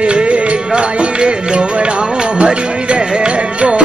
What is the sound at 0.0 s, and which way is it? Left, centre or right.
Music, right.